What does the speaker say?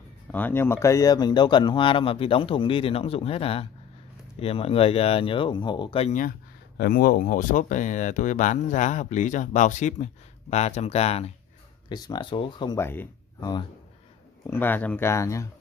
Đó, nhưng mà cây mình đâu cần hoa đâu mà vì đóng thùng đi thì nó cũng rụng hết à. Thì mọi người nhớ ủng hộ kênh nhá. Rồi mua ủng hộ shop thì tôi bán giá hợp lý cho, bao ship 300k này. Cái mã số 07 rồi cũng 300k nhá.